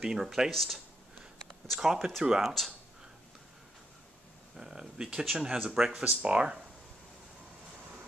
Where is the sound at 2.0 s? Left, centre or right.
Right.